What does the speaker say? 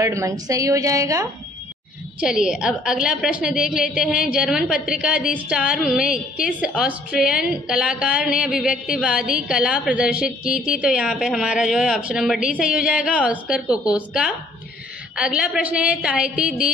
मंच सही हो जाएगा। चलिए अब अगला प्रश्न देख लेते हैं। जर्मन पत्रिका the star में किस ऑस्ट्रियन कलाकार ने अभिव्यक्तिवादी कला प्रदर्शित की थी? तो यहाँ पे हमारा जो है option number D सही हो जाएगा, ऑस्कर कोकोस्का। अगला प्रश्न है, ताहिती।